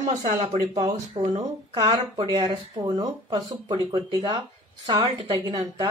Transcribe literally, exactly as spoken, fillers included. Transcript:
మసాలా పొడి పావు స్పూను, కారపొడి అర స్పూను, పసుపు పొడి కొద్దిగా, సాల్ట్ తగినంత.